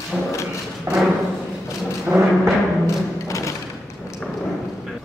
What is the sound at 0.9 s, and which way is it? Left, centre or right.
Music, right.